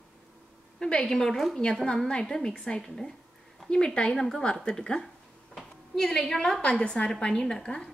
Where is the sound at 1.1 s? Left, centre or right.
Centre.